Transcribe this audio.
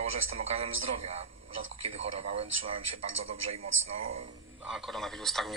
Że jestem okazem zdrowia. Rzadko kiedy chorowałem, trzymałem się bardzo dobrze i mocno, a koronawirus tak mnie